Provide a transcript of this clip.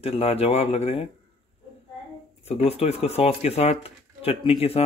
लाजवाब लग रहे हैं। तो दोस्तों इसको सॉस के साथ, चटनी के साथ।